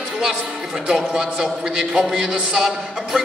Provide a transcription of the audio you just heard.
To us, if a dog runs off with your copy of the Sun and brings